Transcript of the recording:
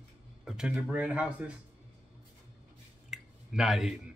Of gingerbread houses, not hitting.